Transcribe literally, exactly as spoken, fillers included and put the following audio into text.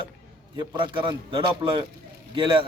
हे प्रकरण दडपलं गेल्या.